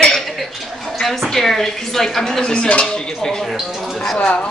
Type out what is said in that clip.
I'm scared because like I'm in the middle. You get picture of this. I will.